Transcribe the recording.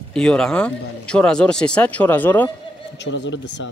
Иёра, ҳа? 4300, 4000. 4200.